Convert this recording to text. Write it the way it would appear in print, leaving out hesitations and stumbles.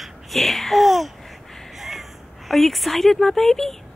Yeah. Are you excited, my baby?